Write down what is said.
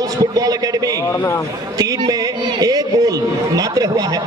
Football academy 3 में 1 गोल मात्र हुआ है।